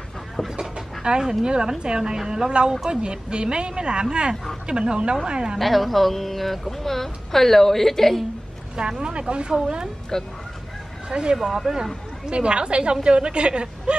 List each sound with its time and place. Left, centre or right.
0.6 s chicken: centre
1.4 s a woman's voice: centre
5.6 s speech: centre
8.7 s a woman's voice: right
10.1 s speech: centre
11.1 s speech: right
11.3 s speech: centre
12.3 s a woman's voice: right